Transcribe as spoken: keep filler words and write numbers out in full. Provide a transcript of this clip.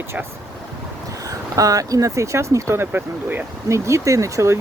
Час. А, і на цей час ніхто не претендує. Ні діти, ні чоловік.